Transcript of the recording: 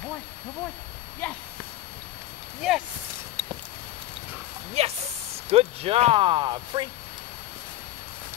Boy, good boy. Yes! Yes! Yes! Good job. Free.